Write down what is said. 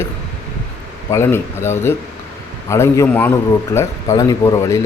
பழனி, அதாவது அலங்கியம் மானூர் ரோட்டில் பழனி போகிற வழியில்.